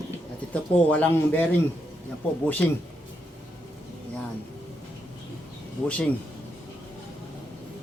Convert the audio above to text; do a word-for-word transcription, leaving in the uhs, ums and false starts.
At ito po, walang bearing. Yan po, bushing. Yan. Bushing.